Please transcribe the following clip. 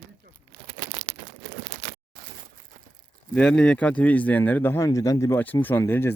Değerli YKTV izleyenleri, daha önceden dibi açılmış olan deli.